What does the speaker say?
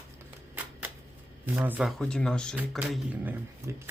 На заході нашої країни. Які